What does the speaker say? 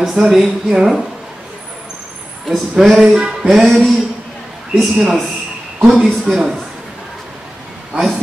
Studying here. It's very, very experience, good experience. I